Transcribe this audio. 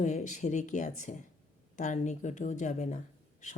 সেরেকি আছে, তার নিকটেও যাবে না।